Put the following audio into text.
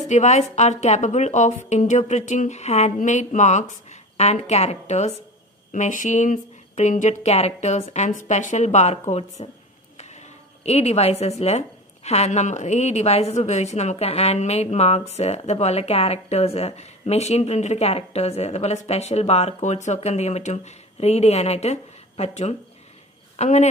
Device are capable of interpreting handmade marks and characters, machines printed characters and special barcodes. ഈ devices ഉപയോഗിച്ച് നമുക്ക് hand made marks, അതുപോലെ characters, machine printed characters, അതുപോലെ special ബാർകോഡ്സും ഒക്കെ എന്ത് ചെയ്യാൻ പറ്റും? റീഡ് ചെയ്യാനായിട്ട് പറ്റും. അങ്ങനെ.